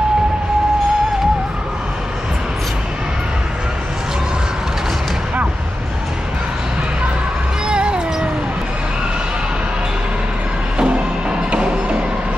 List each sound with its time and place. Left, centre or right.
7.6 s music: right
10.8 s music: right